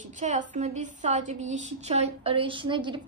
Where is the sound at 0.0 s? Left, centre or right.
Right.